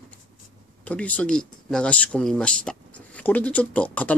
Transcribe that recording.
取り急ぎ流し込みました。これでちょっと固